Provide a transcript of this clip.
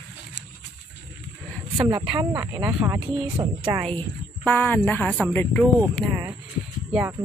สำหรับท่านไหนนะคะที่สนใจบ้านนะคะสำเร็จรูปนะคะ อยาก